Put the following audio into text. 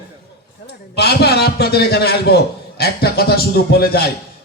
বারবার আপনাদের এখানে আসবো, একটা কথা শুধু বলে যাই।